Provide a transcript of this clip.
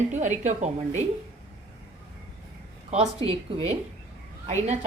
అరికా palm అండి. Cost ఎక్కువే అయినా.